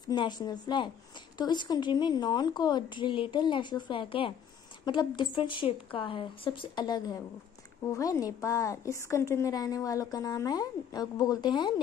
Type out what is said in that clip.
National flag. तो इस country में non quadrilateral national flag है, मतलब डिफरेंट शेप का है, सबसे अलग है वो है नेपाल। इस कंट्री में रहने वालों का नाम है, बोलते हैं।